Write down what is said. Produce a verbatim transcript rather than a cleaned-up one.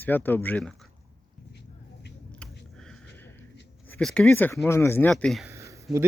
Свято обжинок. В Пісковицях можна зняти будинок.